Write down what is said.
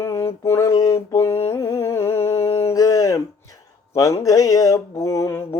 புனல் பொங்க பங்கைய.